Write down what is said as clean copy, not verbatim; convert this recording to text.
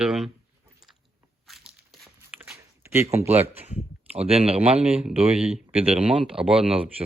Гривень. Такий комплект. Один нормальний, другий під ремонт або на запчастини.